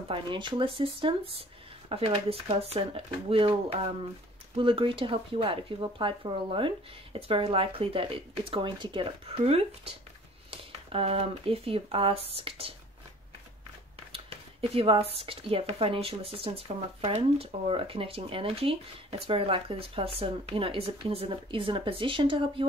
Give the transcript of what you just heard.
Financial assistance, I feel like this person will agree to help you out. If you've applied for a loan, it's very likely that it's going to get approved. If you've asked, yeah, for financial assistance from a friend or a connecting energy, it's very likely this person, you know, is in a position to help you.